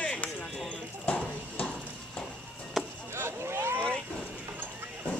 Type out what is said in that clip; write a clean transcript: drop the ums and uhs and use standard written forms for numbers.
That's what I told him.